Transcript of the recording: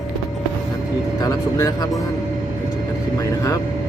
ท่านที่ติดตามรับชมด้วยนะครับทุกท่านเจอกันคลิปใหม่นะครับ